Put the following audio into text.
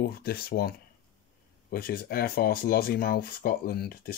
This one, which is Air Force Lossiemouth, Scotland,